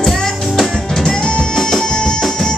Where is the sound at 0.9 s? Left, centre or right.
Centre.